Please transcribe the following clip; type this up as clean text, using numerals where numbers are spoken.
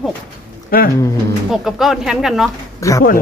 6 6 กับ 9 แทนกันเนาะ ครับ